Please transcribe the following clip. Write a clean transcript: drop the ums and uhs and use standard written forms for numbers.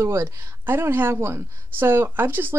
Wood. I don't have one, so I've just